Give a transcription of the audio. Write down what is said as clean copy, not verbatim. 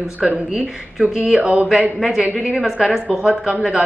Use करूँगी, क्योंकि मैं जनरली भी मस्कारास बहुत कम लगा।